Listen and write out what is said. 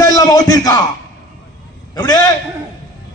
இல்லாம ஓட்டிருக்கான். எப்படி?